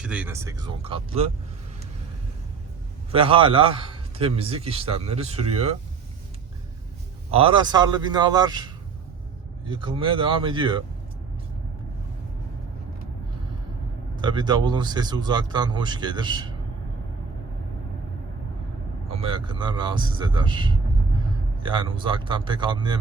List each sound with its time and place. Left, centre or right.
0.0 s a man's voice: centre
3.1 s a man's voice: centre
7.3 s a man's voice: centre
14.2 s a man's voice: centre
19.1 s a man's voice: centre